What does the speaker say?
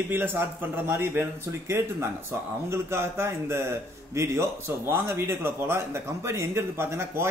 இபியில் charge பண்ணுற மாதிரி வேணும்னு சொல்லி கேட்டிருந்தாங்க. ஸோ அவங்களுக்காகத்தான் இந்த வீடியோ. ஸோ வாங்க வீடியோக்குள்ளே போகலாம். இந்த கம்பெனி எங்கே இருக்கு பார்த்தீங்கன்னா